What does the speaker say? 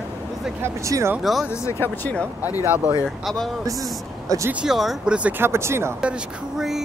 This is a cappuccino. No, this is a cappuccino. I need Abo here. Abo. This is a GTR, but it's a cappuccino. That is crazy.